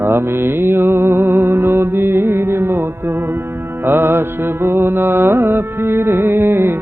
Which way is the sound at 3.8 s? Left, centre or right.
Right.